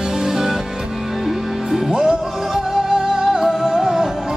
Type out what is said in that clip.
Whoa.